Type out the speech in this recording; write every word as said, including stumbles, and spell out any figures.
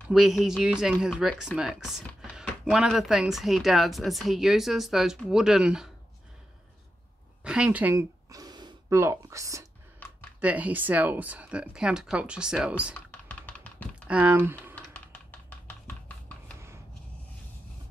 Where he's using his Rix Mix. One of the things he does is he uses those wooden painting blocks that he sells, that Counterculture sells. Um,